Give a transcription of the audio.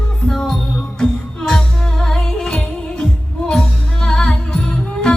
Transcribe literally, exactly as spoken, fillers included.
ส่ง มาให้ ผูกพัน